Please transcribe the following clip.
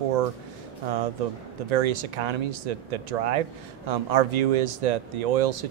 For the various economies that drive. Our view is that the oil